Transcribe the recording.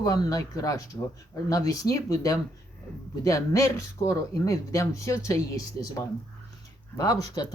Вам найкращого. Навесні буде мир скоро, і ми будемо все це їсти з вами. Бабушка.